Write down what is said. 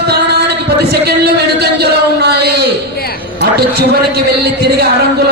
స్థానానికి 10 సెకండ్లు వెనుకంజలో ఉన్నాయి. అటు చివరికి వెళ్లి తిరిగి అరంగుల.